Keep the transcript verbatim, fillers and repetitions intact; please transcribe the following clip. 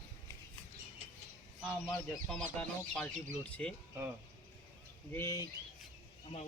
આ અમારા જસમા માતાનો પાલટી પ્લોટ છે, હા જે અમારા.